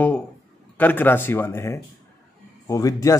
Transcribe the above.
कर्क राशि वाले हैं वो विद्या।